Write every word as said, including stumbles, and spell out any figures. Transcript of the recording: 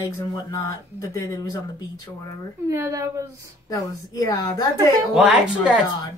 Legs and whatnot, the day that he was on the beach or whatever. Yeah, that was... That was, yeah, that day. Oh Well, actually, that's my God.